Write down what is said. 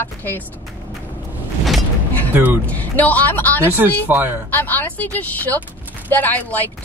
Aftertaste. Dude. No, I'm honestly, This is fire. I'm honestly just shook that I liked.